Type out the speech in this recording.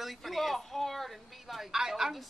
Really funny. You all hard and be like, I'm.